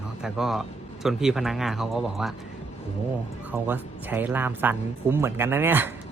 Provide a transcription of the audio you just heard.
แต่ก็จนพี่พนักงานเขาก็บอกว่าโอ้เขาก็ใช้ล่ามซันคุ้มเหมือนกันนะเนี่ย